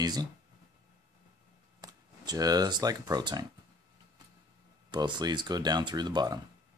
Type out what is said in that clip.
Easy. Just like a Protank. Both leads go down through the bottom.